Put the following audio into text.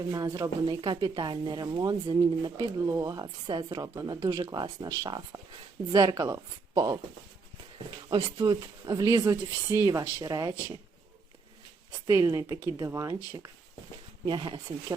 В нас зроблений капітальний ремонт, замінена підлога, все зроблено, дуже класна шафа, дзеркало в пол. Ось тут влізуть всі ваші речі. Стильний такий диванчик, м'ягесенький.